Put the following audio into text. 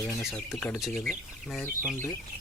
தேவையான சத்து கிடச்சிக்குது. மேற்கொண்டு.